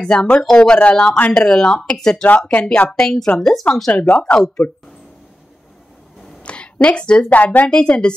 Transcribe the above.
Example, overalarm, underalarm, etc. can be obtained from this functional block output. Next is the advantage and